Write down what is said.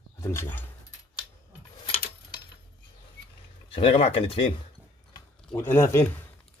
هتمسك. شايفين يا جماعة كانت فين ولقيناها فين؟